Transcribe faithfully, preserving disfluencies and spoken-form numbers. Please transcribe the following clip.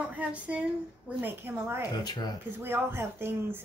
Don't have sin, we make him a liar. That's right. Because we all have things.